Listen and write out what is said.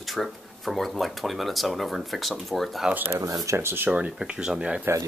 The trip for more than like 20 minutes. I went over and fixed something for her at the house. I haven't had a chance to show her any pictures on the iPad yet.